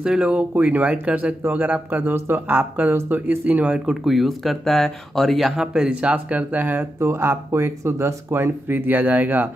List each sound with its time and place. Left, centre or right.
0.0 s speech: centre
3.7 s speech: centre
5.7 s speech: centre; by 6.9 s right
7.0 s speech: right